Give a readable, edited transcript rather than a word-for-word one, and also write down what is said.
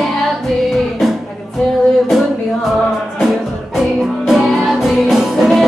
At me, I can tell it wouldn't be hard to get to be happy.